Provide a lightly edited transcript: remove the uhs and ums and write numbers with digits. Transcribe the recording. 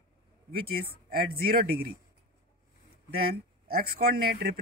which is at 0 degree. Then x coordinate